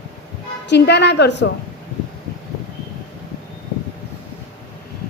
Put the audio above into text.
ચિંતા ના કરશો.